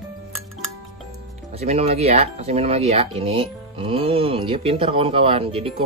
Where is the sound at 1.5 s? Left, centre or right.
Centre.